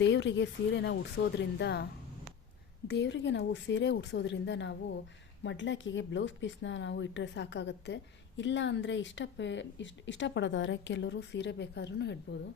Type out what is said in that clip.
ದೇವರಿಗೆ ಸೀರೆನ ಉಡ್ಸೋದ್ರಿಂದ, ದೇವರಿಗೆ ನಾವು ಸೀರೆ ಉಡ್ಸೋದ್ರಿಂದ ನಾವು ಮಡ್ಲಕ್ಕಿಗೆ ಬ್ಲೌಸ್ ಪೀಸ್ನ ನಾವು ಇಟ್ಟರೆ ಸಾಕಾಗುತ್ತೆ. ಇಲ್ಲ ಅಂದರೆ ಇಷ್ಟಪಡೋದಾದರೆ ಕೆಲವರು ಸೀರೆ ಬೇಕಾದ್ರೂ ಇಡ್ಬೋದು.